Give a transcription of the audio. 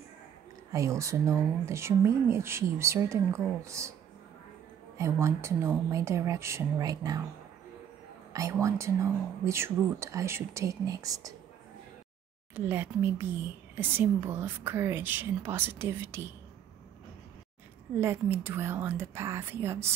I also know that you made me achieve certain goals. I want to know my direction right now. I want to know which route I should take next. Let me be a symbol of courage and positivity. Let me dwell on the path you have set.